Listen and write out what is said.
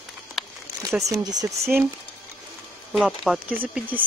За 77. Лопатки за 50.